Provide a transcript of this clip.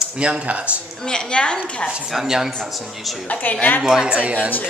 Nyan Cat. Nyan Cat. Check out Nyan Cats on YouTube. Okay, Nyan Cats on YouTube.